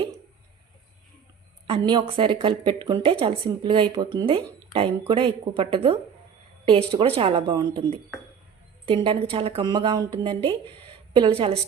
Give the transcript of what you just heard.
అన్నీ ఒకసారి కలిపి పెట్టుకుంటే చాలా సింపుల్గా అయిపోతుంది. టైం కూడా ఎక్కువ పట్టదు, టేస్ట్ కూడా చాలా బాగుంటుంది. తినడానికి చాలా కమ్మగా ఉంటుందండి. పిల్లలు చాలా.